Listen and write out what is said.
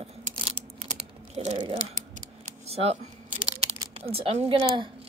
Okay, there we go. So, I'm gonna.